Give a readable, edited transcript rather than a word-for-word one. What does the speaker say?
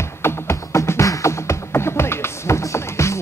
You can play it, switch.